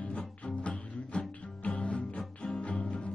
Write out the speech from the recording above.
(no speech)